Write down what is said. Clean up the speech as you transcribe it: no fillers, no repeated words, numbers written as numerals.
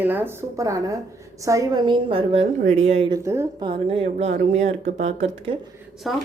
எல்லாம் சூப்பரான சைவ மீன் வறுவல் ரெடி ஆகிடுது. பாருங்கள் எவ்வளோ அருமையாக இருக்குது பார்க்குறதுக்கு.